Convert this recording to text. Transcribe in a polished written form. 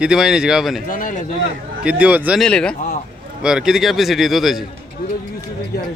किती महिन्याची गाभण आहे? किती दिवस जणेल आहे का? बरं, किती कॅपॅसिटी आहे दुधाची? दुधाची 20 लिटर.